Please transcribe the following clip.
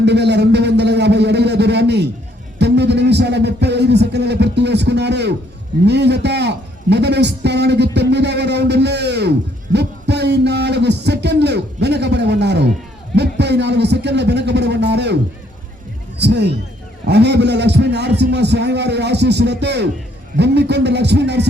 2250 అడుగుల దూరాన్ని 9 నిమిషాల 35 సెకండ్లు పూర్తి చేసుకున్నారు. మీ జత మొదటి స్థానానికి 9వ రౌండ్లో 34 సెకండ్లు వెనకబడి ఉన్నారు. 34 సెకండ్లు వెనకబడి ఉన్నారు. శ్రీ అహోబిల లక్ష్మీ నరసింహ స్వామి వారి ఆశీస్సులతో గుమ్మికొండ లక్ష్మీ నరసింహ.